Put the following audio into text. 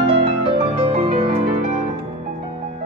(no speech)